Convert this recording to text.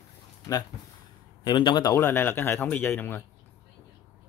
Đây. Thì bên trong cái tủ lên đây là cái hệ thống dây nè mọi người.